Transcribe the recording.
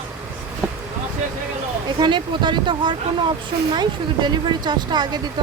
এখানে প্রতারিত হওয়ার কোনো অপশন নাই, শুধু ডেলিভারি চার্জটা আগে দিতে।